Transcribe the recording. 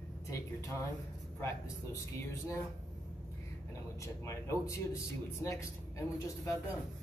Take your time, practice those skiers now. And I'm going to check my notes here to see what's next, and we're just about done.